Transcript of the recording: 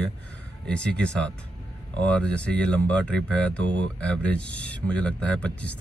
AC के साथ। और जैसे ये लंबा ट्रिप है तो एवरेज मुझे लगता है 25।